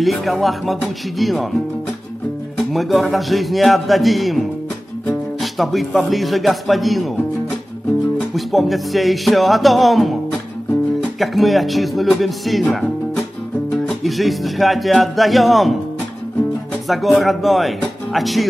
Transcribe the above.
Велик Аллах, могучий Динон, мы гордо жизни отдадим, чтоб быть поближе господину. Пусть помнят все еще о том, как мы отчизну любим сильно и жизнь в джихаде отдаем за город родной отчизну.